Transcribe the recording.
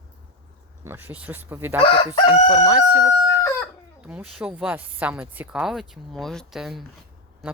Щось розповідати, якусь інформацію, тому що вас саме цікавить, можете.